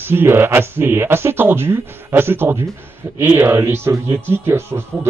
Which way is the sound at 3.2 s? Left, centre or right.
Right.